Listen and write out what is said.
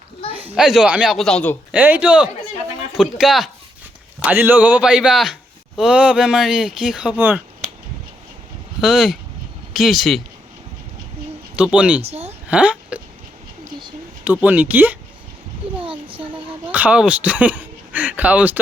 এই যো, আমি আকৌ যাওঁ যো। এইটো ফুটকা আজি লগ হ'ব পাৰিবা। অ' বেমাৰী, কি খবৰ? ঐ, কি হৈছে? টোপনি? হা, টোপনি কি? খোৱা বস্তু, খোৱা বস্তু।